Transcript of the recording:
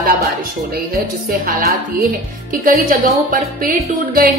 बारिश हो रही है, जिससे हालात ये है कि कई जगहों पर पेड़ टूट गए।